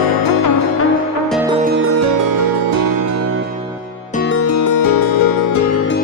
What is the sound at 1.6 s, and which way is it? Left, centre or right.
Music, right.